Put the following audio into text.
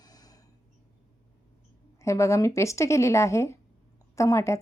हे बघा, मी पेस्ट केलेलं आहे टमाट्याचं.